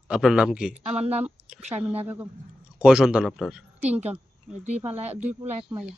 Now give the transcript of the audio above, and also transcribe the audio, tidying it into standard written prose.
আপনার নাম কি? আমার নাম শামিনা বেগম। কয় সন্তান আপনার? তিনজন, দুই পোলা এক মাইয়া।